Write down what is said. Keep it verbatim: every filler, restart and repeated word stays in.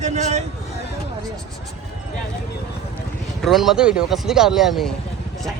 Drone मध्ये video कसली काढले आम्ही.